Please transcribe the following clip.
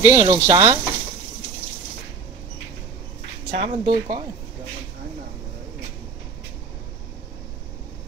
Kiến là luôn xã. Xã bên tôi có.